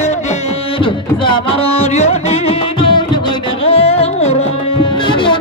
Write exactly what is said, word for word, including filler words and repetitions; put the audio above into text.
Zamaron.